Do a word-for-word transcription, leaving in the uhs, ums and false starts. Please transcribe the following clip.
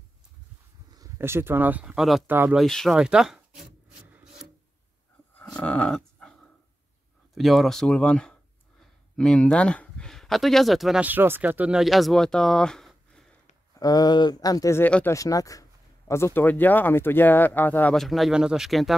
És itt van az adattábla is rajta. Hát, ugye oroszul van minden. Hát ugye az ötvenesről azt kell tudni, hogy ez volt a, a em té zé ötösnek az utódja, amit ugye általában csak negyvenötösként.